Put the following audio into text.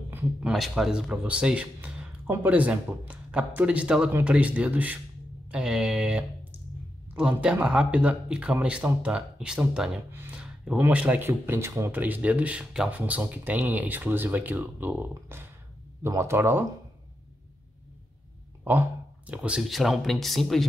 Com mais clareza para vocês, como por exemplo, captura de tela com três dedos, lanterna rápida e câmera instantânea. Eu vou mostrar aqui o print com três dedos, que é uma função que tem, exclusiva aqui do Motorola. Ó, eu consigo tirar um print simples.